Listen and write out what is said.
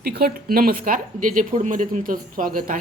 तिखट नमस्कार, जे जे फूडमध्ये तुमचं स्वागत आहे.